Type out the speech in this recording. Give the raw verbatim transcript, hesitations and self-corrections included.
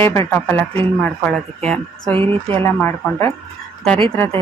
Table ಟಾಪೆಲ್ಲ clean ಮಾಡ್ಕೊಳ್ಳೋದಕ್ಕೆ. So ಈ ರೀತಿ ಎಲ್ಲ ಮಾಡಿಕೊಂಡ್ರೆ ದರಿದ್ರತೆ.